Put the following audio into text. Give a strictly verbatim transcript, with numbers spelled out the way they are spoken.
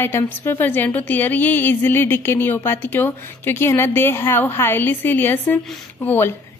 Items पे present होती है और ये इजीली डिके नहीं हो पाती। क्यों? क्योंकि है ना they have highly cellulose wall.